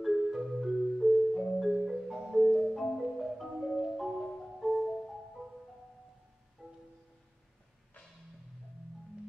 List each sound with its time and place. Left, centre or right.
0.0 s marimba: centre
2.5 s marimba: centre
4.8 s music: centre
6.6 s music: right